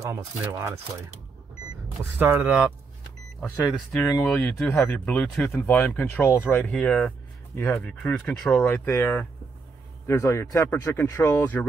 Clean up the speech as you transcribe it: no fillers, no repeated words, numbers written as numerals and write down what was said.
Almost new, honestly. We'll start it up. I'll show you the steering wheel. You do have your Bluetooth and volume controls right here. You have your cruise control right there. There's all your temperature controls, your